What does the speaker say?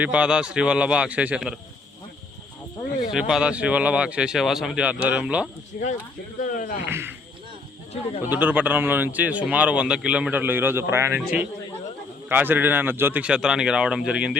శ్రీపాద శ్రీవల్లభ అక్షయ శ్రీపాద శ్రీవల్లభ అక్షయ సేవా సమితి ఆధ్వర్యంలో ప్రొద్దుటూరు పట్టణంలో నుంచి సుమారు 100 కిలోమీటర్లు ఈరోజు ప్రయాణించి కాశిరెడ్డి నాయన జ్యోతి క్షేత్రానికి రావడం జరిగింది.